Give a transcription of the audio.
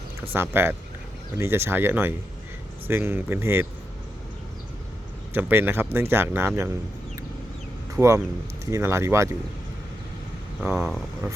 กับ38 วันนี้จะช้าเยอะหน่อย ซึ่งเป็นเหตุ จำเป็นนะครับ เนื่องจากน้ำยัง ท่วมที่นราธิวาสอยู่ รถ